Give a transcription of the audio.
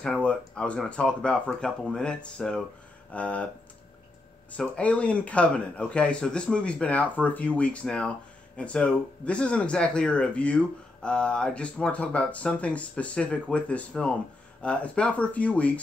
Kind of what I was going to talk about for a couple of minutes. So Alien Covenant. Okay, so this movie's been out for a few weeks now, and so this isn't exactly a review. I just want to talk about something specific with this film. It's been out for a few weeks.